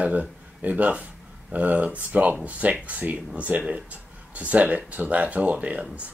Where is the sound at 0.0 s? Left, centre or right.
Right.